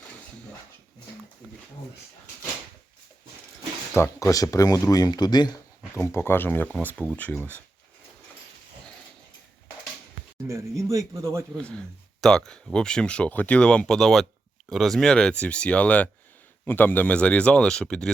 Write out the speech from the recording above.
Сюди, щоб вони не теліпалися. Так, коротше, примудруємо туди, потім покажемо, як у нас вийшло. Розміри. Він буде їх продавати в розмірі. Так, в общем, що, хотіли вам подавати розміри ці всі, але ну, там, де ми зарізали, що підрізали.